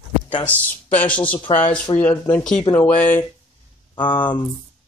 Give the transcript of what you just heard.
Got a special surprise for you I've been keeping away.